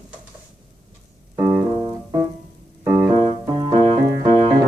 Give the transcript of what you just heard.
(no speech)